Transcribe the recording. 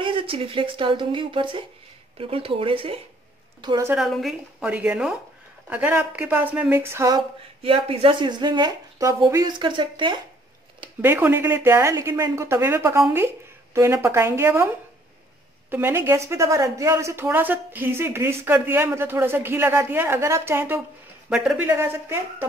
ये chilli flakes डाल दूंगी ऊपर से, बिल्कुल थोड़े से, थोड़ा सा डालूंगी ऑरिगेनो। अगर आपके पास में मिक्स हर्ब या पिज़्ज़ा सीजनिंग है तो आप वो भी यूज़ कर सकते हैं। बेक होने के लिए तैयार है, लेकिन मैं इनको तवे में पकाऊंगी, तो इन्हें पकाएंगे अब हम। तो मैंने गैस पे तवा रख दिया और इसे थोड़ा सा घी से ग्रीस कर दिया है, मतलब थोड़ा सा घी लगा दिया है। अगर आप चाहें तो बटर भी लगा सकते हैं।